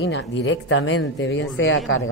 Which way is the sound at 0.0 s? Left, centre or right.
Left.